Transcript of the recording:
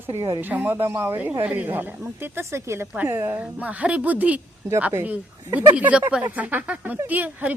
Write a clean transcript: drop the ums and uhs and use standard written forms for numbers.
श्रीहरी शमदमावरी हरी झाला. मग ते तसं केलं पाठ. मग हरिबुद्धी जपे. आपली बुद्धी जपायची, मग ती हरी.